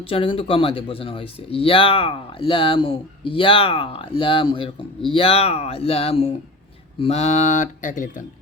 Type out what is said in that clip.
উচ্চারণটা কিন্তু কমা দিয়ে বোঝানো হয়েছে। ইয়ালামু, ইয়ালামু, এরকম ইয়ালামু মার এক লিখতেন।